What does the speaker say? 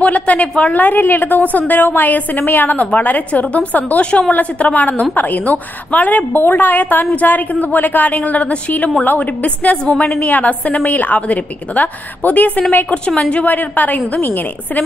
പോലെ തന്നെ വളരെ ലളിതവും സുന്ദരവുമായ സിനിമയാണെന്നും വളരെ ചെറുതും സന്തോഷവുമുള്ള ചിത്രമാണെന്നും പറയുന്നു. വളരെ ബോൾഡായ താൻ വിചാരിക്കുന്നത് പോലെ കാര്യങ്ങൾ നടന്ന ശീലമുള്ള ഒരു ബിസിനസ് വുമണിനെയാണ് സിനിമയിൽ അവതരിപ്പിക്കുന്നത്. പുതിയ സിനിമയെക്കുറിച്ച് മഞ്ജു വാര്യർ പറയുന്നതും ഇങ്ങനെ.